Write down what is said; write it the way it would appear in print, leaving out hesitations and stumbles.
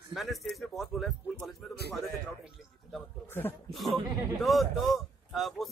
मैंने स्टेज पे बहुत बोला है स्कूल कॉलेज में, तो मेरे को आदत है क्राउड हैंडलिंग की, चिंता मत करो। तो वो।